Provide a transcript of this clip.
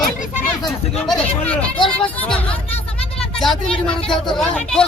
ಜಾತ್ರೆ ಮೀಟಿಂಗ್ ಮಾಡಂತ ಹೇಳ್ತಾರ.